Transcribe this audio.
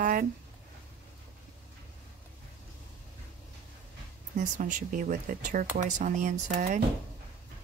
This one should be with the turquoise on the inside.